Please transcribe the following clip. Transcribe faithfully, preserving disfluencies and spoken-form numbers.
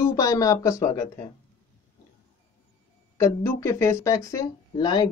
उपाय में आपका स्वागत है। कद्दू के फेस पैक से लाएं।